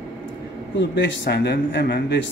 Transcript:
Bunu 5 saniyeden hemen 5.